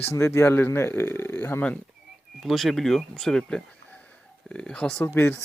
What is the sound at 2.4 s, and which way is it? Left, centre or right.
Speech, centre.